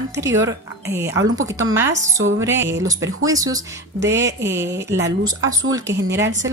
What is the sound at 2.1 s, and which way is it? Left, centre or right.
Speech, right.